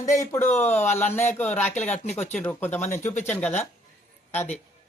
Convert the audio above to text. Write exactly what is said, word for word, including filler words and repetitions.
ఇప్పుడు వాళ్ళ అన్నయ్యకు రాఖీలు కట్టనీకి వచ్చిండ్రు కొంతమంది, నేను చూపించాను కదా అది.